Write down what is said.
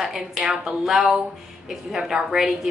And down below, if you haven't already, give